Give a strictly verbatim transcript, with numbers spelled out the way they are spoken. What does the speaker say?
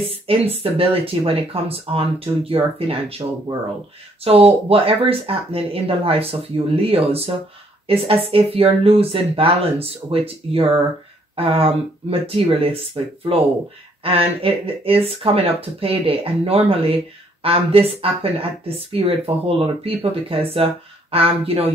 Instability when it comes on to your financial world. So whatever is happening in the lives of you Leos is as if you're losing balance with your um, materialistic flow. And it is coming up to payday. And normally um, this happened at this period for a whole lot of people because, uh, um, you know,